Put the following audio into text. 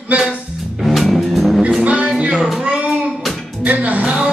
Mess. You find your room in the house.